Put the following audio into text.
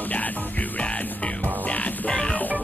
(no speech)